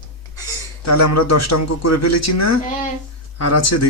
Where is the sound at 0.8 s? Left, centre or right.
Left.